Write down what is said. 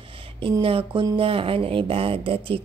إنا كنا عن عبادتكم.